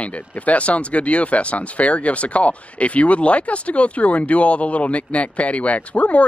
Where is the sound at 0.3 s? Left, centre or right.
Left.